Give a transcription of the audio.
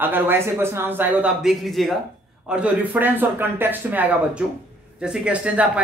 अगर वैसे question answer आएगा तो आप देख लीजिएगा। और जो रेफरेंस और कंटेक्स्ट में आएगा बच्चों, जैसे कि स्टेंजा